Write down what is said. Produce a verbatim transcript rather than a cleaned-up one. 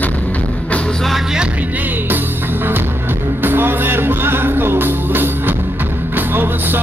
It was like every day, all that work over, over.